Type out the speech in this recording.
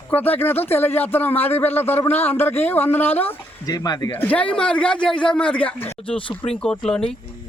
కృతజ్ఞతలు తెలియజేస్తున్నాం. మాదిగ బిడ్డల తరపున అందరికీ వందనాలు. జై మాదిగ, జై మాదిగ, జై జై మాదిగ. రోజు సుప్రీంకోర్టులోని